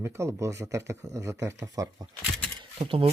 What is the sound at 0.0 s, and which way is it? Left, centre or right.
Speech, right.